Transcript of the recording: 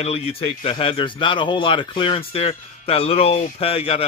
Finally, you take the head. There's not a whole lot of clearance there. That little old peg, you got to